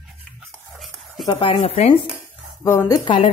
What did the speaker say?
இப்போ பாருங்கள் ஃப்ரெண்ட்ஸ், இப்போ வந்து கலர்.